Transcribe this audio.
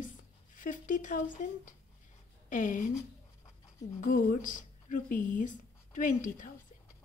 50,000 and goods rupees 20,000.